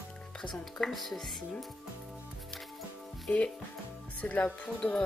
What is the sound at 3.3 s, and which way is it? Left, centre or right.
Speech, left.